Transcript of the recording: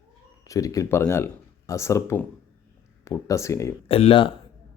ചുരുക്കി പറഞ്ഞാൽ അസർപ്പും പുട്ടസീനയും. എല്ലാ